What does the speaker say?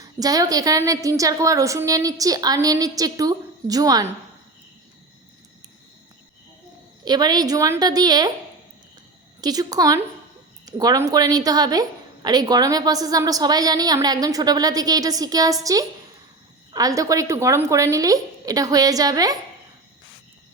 যাই হোক, এখানে 3-4 কোয়া রসুন নিয়ে নিচ্ছি আর নিয়ে নিচ্ছি একটু জোয়ান। এবার এই জোয়ানটা দিয়ে কিছুক্ষণ গরম করে নিতে হবে। আর এই গরমের প্রসেস আমরা সবাই জানি, আমরা একদম ছোটোবেলা থেকে এটা শিখে আসছি। আলতো করে একটু গরম করে নিলেই এটা হয়ে যাবে।